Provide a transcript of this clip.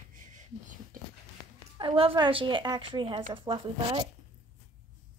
Yes, you did. I love how she actually has a fluffy butt.